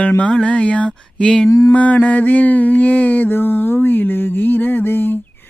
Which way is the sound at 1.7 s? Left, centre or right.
Left.